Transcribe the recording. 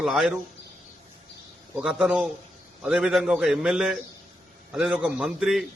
Lawyer, ఒక అతను అదేవిధంగా ఒక ఎమ్మెల్యే, అదే ఒక మంత్రి.